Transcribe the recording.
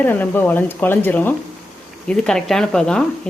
ரொம்ப குழஞ்சிரும். இது கரெக்டான பதம்.